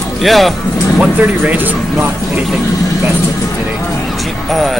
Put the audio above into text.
Yeah. 130 range is not anything to mess with Diddy.